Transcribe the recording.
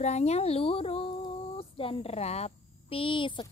Lurus dan rapi.